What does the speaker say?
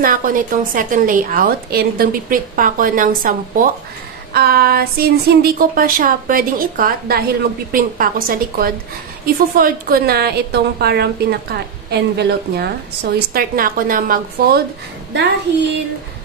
Na ako nitong second layout and nagpiprint pa ako ng 10. Since hindi ko pa siya pwedeng i-cut dahil magpiprint pa ako sa likod, ifo-fold ko na itong parang pinaka-envelope niya. So, start na ako na mag-fold dahil